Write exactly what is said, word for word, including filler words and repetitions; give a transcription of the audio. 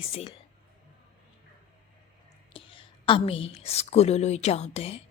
আমি স্কুললৈ যাওঁতে।